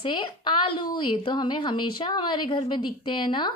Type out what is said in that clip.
से आलू, ये तो हमें हमेशा हमारे घर में दिखते हैं ना।